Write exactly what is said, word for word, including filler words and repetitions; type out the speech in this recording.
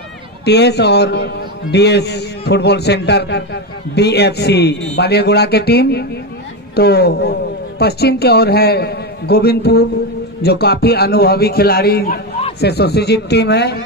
TS और D S football centre B F C Baliaguda के team. तो पश्चिम के ओर है गोविंदपुर, जो काफी अनुभवी खिलाड़ी से सुसज्जित टीम है।